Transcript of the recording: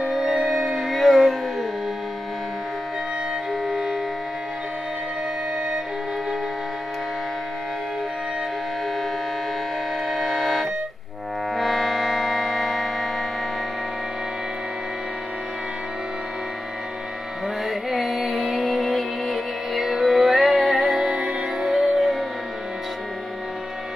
Wretched.